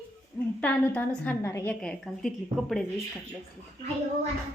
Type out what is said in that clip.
तानू तानूच हाणणार आहे एका एकाला तिथली कपडे विस्कटले असतील.